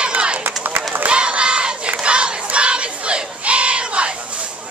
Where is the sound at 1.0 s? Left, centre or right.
Right.